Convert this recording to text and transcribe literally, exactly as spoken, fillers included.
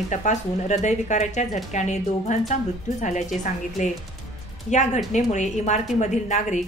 तपासून हृदयविकाराच्या झटक्याने दोघांचा मृत्यू झाल्याचे सांगितले. या घटनेमुळे इमारतीमधील नागरिक.